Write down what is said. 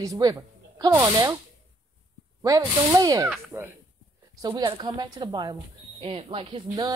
River. Come on now. Rabbits don't lay eggs. Right. So we got to come back to the Bible and like his nun.